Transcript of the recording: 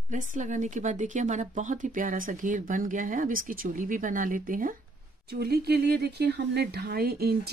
Press लगाने के बाद देखिए हमारा बहुत ही प्यारा सा घेर बन गया है। अब इसकी चोली भी बना लेते हैं। चोली के लिए देखिए हमने 2.5 इंच।